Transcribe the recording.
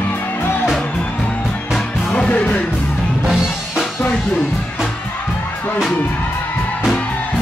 Okay, baby. Thank you. Thank you.